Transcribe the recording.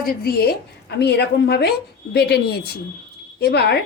দিয়ে আমি এরকমভাবে বেটে নিয়েছি। এবার।